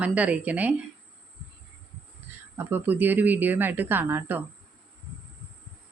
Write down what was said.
Comment അറിയിക്കണേ. അപ്പോൾ പുതിയൊരു വീഡിയോയുമായിട്ട് കാണാം കേട്ടോ.